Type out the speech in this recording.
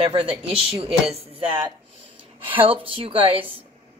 Whatever the issue is that helped you guys.